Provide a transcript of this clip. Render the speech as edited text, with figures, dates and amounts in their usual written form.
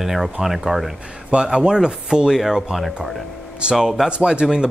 An aeroponic garden, but I wanted a fully aeroponic garden. So that's why doing the